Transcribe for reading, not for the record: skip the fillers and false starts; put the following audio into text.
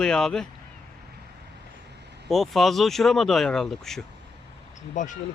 Abi. O fazla uçuramadı herhalde kuşu. Çünkü bak şimdi.